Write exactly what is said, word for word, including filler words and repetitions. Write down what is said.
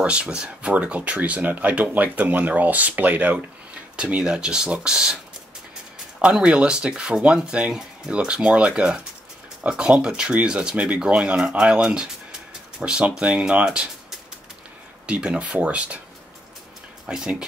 Forest with vertical trees in it. I don't like them when they're all splayed out. To me, that just looks unrealistic for one thing. It looks more like a, a clump of trees that's maybe growing on an island or something, not deep in a forest. I think.